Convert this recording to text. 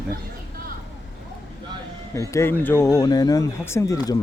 네. 게임존에는 학생들이 좀.